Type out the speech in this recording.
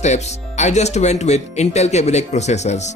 Steps, I just went with Intel Kaby Lake processors.